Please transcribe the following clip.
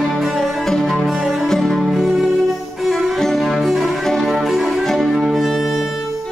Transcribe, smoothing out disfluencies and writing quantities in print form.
(no speech)